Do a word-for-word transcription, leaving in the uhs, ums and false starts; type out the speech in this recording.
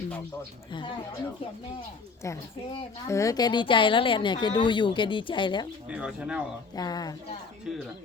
ใช่อันนี้เขียนแม่ จ้ะ โอเคนะ เออ แกดีใจแล้วแหละเนี่ย แกดูอยู่แกดีใจแล้ว พี่เอา channel เหรอ จ้า ชื่ออะไร